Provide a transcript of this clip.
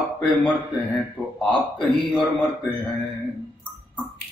पे मरते हैं तो आप कहीं और मरते हैं।